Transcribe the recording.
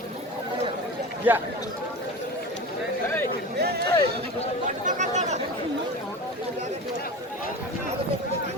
या.